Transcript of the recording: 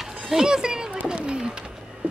He hasn't even looked at me.